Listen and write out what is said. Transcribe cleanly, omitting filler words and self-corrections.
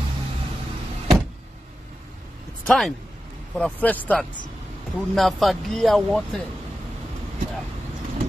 It's time for a fresh start. Tunafagia wote.